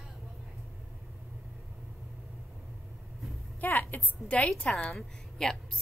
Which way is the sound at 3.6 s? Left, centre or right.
Left.